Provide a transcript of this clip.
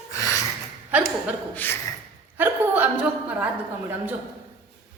હરખું હરખું હરખું. આમ જો, મારો હાથ દુખવા માંડ્યો, આમ જો.